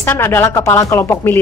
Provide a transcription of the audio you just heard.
Adalah kepala kelompok militer.